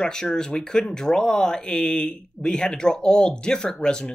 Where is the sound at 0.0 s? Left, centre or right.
Centre.